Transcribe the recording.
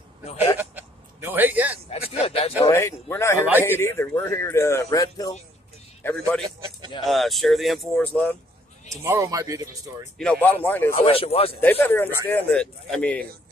No hate. No hate yet. That's good. That's good. No hating. We're not here to hate either. We're here to red pill everybody. Yeah. Share the InfoWars love. Tomorrow might be a different story. You know, bottom line is, I wish it wasn't. They better understand that, I mean,